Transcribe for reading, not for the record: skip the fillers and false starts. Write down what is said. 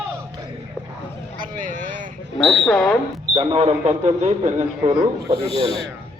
Next round Gannavaram 19, Penuganchiprolu 15.